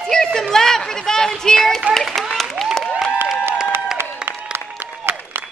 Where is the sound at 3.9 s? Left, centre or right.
Right.